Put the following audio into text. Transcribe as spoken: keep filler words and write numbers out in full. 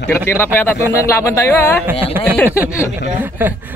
Tira-tira pa yata ito ng laban tayo ah. Kaya nga eh.